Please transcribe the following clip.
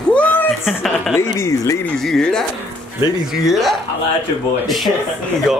What? Ladies, ladies, you hear that? Ladies, you hear that? I like your boy. Yo.